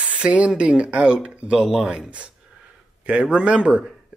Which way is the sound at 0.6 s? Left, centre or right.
Right.